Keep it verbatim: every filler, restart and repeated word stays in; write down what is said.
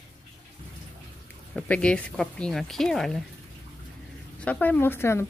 Eu peguei esse copinho aqui, olha. Só pra ir mostrando.